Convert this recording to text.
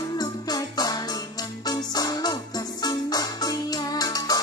Kacalingan Silo Kasino Pria.